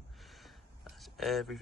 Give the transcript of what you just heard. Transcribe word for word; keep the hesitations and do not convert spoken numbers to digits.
That's everything.